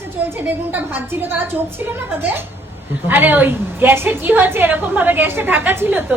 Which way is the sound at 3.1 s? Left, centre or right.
Right.